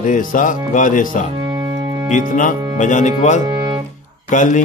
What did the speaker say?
रे सा गा रे सा, इतना बजाने के बाद।